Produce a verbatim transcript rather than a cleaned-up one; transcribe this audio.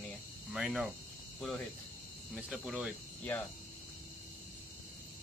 है। Mainav. Purohit. Mister Purohit. Yeah.